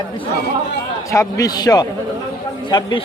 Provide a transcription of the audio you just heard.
2600। 26।